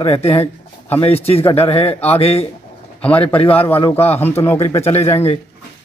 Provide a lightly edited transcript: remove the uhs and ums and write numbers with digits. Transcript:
रहते हैं। हमें इस चीज़ का डर है आगे हमारे परिवार वालों का, हम तो नौकरी पे चले जाएंगे।